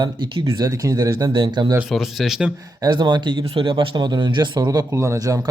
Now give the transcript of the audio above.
İki güzel ikinci dereceden denklemler sorusu seçtim. Her zamanki gibi soruya başlamadan önce soruda kullanacağım.